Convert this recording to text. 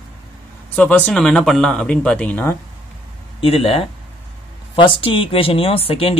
so first நம்ம என்ன பண்ணலாம் அப்படின்னு பார்த்தீங்கன்னா, இதில் ஃபர்ஸ்ட் ஈக்குவேஷனையும் செகண்ட்